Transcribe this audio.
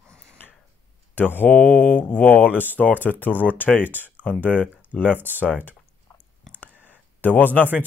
The whole wall started to rotate on the left side. There was nothing.